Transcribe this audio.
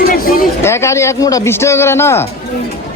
এক আড়ি এক মোটা 20 টাকা করে না?